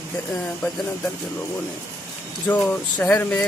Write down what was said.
बजरंग दल के लोगों ने जो शहर में।